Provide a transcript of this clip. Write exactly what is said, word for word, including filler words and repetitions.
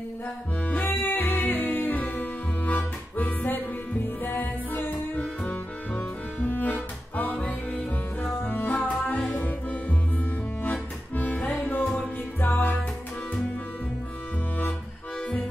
The moon. We said we'd be there soon. Or maybe he's on Mars, playing old guitars.